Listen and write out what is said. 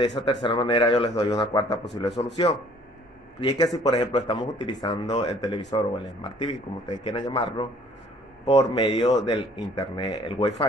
De esa tercera manera yo les doy una cuarta posible solución. Y es que si por ejemplo estamos utilizando el televisor o el Smart TV, como ustedes quieran llamarlo, por medio del internet, el Wi-Fi.